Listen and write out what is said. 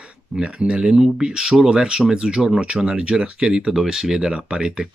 nelle nubi. Solo verso mezzogiorno c'è una leggera schiarita dove si vede la parete.